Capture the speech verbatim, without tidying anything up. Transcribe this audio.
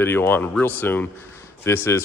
Video on real soon. This is